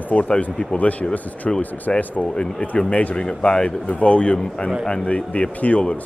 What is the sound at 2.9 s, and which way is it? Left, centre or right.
Speech, left.